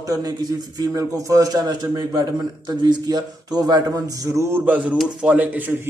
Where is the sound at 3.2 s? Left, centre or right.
Right.